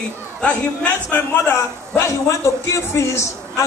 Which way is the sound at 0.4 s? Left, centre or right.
Centre.